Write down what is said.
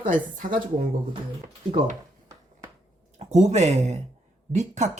에서 사가지고 온 거거든. 이거 고베 리카.